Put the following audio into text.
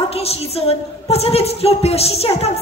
紧时阵，我才咧叫标死才会当。